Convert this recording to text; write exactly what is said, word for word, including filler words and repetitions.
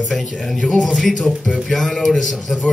Ventje. En Jeroen van Vliet op piano, dus dat wordt.